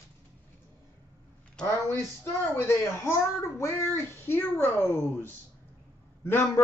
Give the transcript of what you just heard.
All right, we start with a Hardware Heroes, number